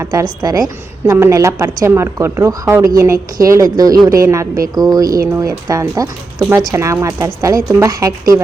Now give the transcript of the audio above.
ಮಾತಾಡಿಸ್ತಾರೆ. ನಮ್ಮನ್ನೆಲ್ಲ ಪರಿಚಯ ಮಾಡಿಕೊಟ್ರು. ಆ ಹುಡುಗಿನೇ ಕೇಳಿದ್ಲು, ಇವ್ರೇನಾಗಬೇಕು, ಏನು ಎತ್ತ ಅಂತ. ತುಂಬ ಚೆನ್ನಾಗಿ ಮಾತಾಡಿಸ್ತಾಳೆ, ತುಂಬ ಆ್ಯಕ್ಟಿವ್.